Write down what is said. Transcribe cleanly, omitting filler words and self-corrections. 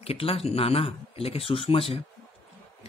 કેટલા નાના એટલે કે સૂક્ષ્મ છે.